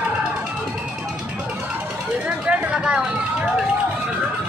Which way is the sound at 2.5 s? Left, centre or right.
Centre.